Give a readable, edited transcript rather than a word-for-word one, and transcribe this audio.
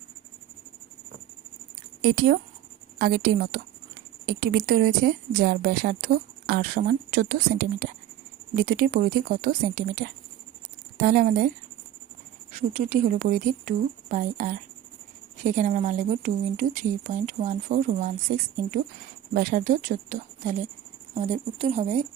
এটিও আগেরটির মতো, একটি বৃত্ত রয়েছে যার ব্যাসার্ধ আর সমান 14 সেন্টিমিটার, বৃত্তটির পরিধি কত সেন্টিমিটার? তাহলে আমাদের সূত্রটি হলো পরিধি 2 পাই আর, সেখানে আমরা মান লিখব 2 into 3.1416 into ব্যাসার্ধ 14। তাহলে আমাদের উত্তর হবে।